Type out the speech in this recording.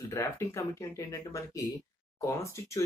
Drafting committee అంటే ఏంటంటే మనకి కాన్స్టిట్యూషన్.